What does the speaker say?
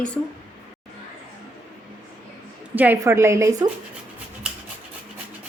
લઈશું, જાયફળ લઈ લઈશું.